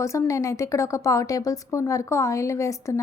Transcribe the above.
కోసం నేనైతే ఇక్కడ ఒక పావు టేబుల్ స్పూన్ వరకు ఆయిల్ వేస్తున్నాను.